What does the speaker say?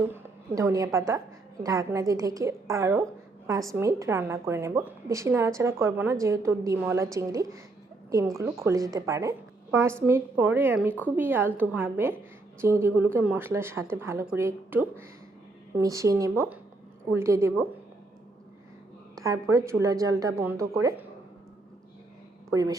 ধনিয়া পাতা। ঢাকনা দিয়ে ঢেকে আরও 5 মিনিট রান্না করে নেব। বেশি নাড়াচাড়া করবো না, যেহেতু ডিমওয়ালা চিংড়ি, ডিমগুলো খুলে যেতে পারে। 5 মিনিট পরে আমি খুবই আলতোভাবে চিংড়িগুলোকে মশলার সাথে ভালো করে একটু মিশিয়ে নেব, উল্টে দেব। তারপরে চুলার জালটা বন্ধ করে পরিবেশন।